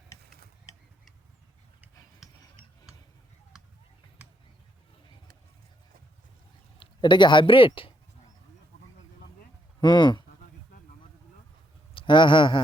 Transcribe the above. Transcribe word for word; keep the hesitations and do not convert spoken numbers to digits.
এটা কি হাইব্রিড? হুম, হ্যাঁ হ্যাঁ হ্যাঁ।